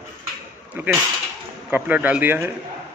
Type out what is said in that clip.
Okay, coupler डाल दिया है।